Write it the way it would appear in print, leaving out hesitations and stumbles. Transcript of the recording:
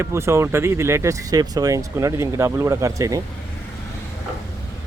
Show ఉంటుంది. ఇది latest shape show వేయించుకున్నాడు. దీనికి డబ్బులు కూడా ఖర్చు అయినాయి.